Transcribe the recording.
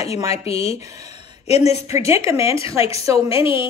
You might be in this predicament, like so many.